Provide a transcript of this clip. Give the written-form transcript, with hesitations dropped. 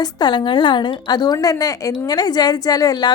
സ്ഥലങ്ങളിലാണ്. അതുകൊണ്ട് തന്നെ എങ്ങനെ വിചാരിച്ചാലും.